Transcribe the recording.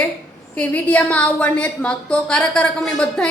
કે વિડીયામાં આવવા નેત માગતો. કારક કારક અમે બધા.